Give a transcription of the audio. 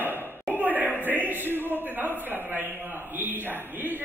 ボンボイだよ、全員集合ってなんすか、あの LINE は。いいじゃん、いいじゃん。